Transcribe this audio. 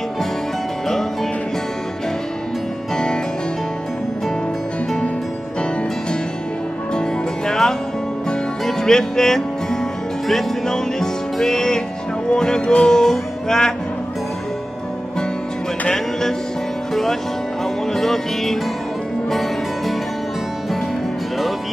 Love you again. But now we're drifting, drifting on this ridge. I wanna go back to an endless crush. I wanna love you, love you.